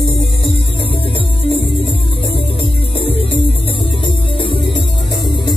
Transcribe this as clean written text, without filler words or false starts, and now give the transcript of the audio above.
(no speech)